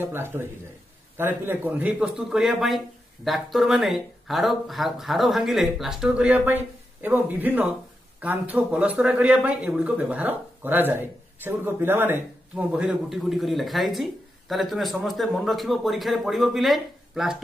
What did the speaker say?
Plaster ହେଇଯାଏ। ତାହେଲେ ପିଲେ, କଣ୍ଢେଇ ପ୍ରସ୍ତୁତ କରିବା ପାଇଁ, ଡାକ୍ତରମାନେ ହାଡ଼ ଭାଙ୍ଗିଲେ ପ୍ଲାଷ୍ଟର କରିବା ପାଇଁ ଏବଂ ବିଭିନ୍ନ କାନ୍ଥ ପଲସ୍ତରା କରିବା ପାଇଁ ଏଗୁଡ଼ିକ ବ୍ୟବହାର କରାଯାଏ। ସେଗୁଡ଼ିକ ପିଲାମାନେ ତୁମ ବହିରେ ଗୋଟି ଗୋଟି କରି ଲେଖା ହେଇଛି। ତାହେଲେ ତୁମେ ସମସ୍ତେ ମନେ ରଖିବ, ପରୀକ୍ଷାରେ ପଢିବ ପିଲେ, ପ୍ଲାଷ୍ଟର।